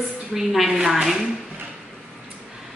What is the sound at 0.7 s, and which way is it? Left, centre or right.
Speech, centre.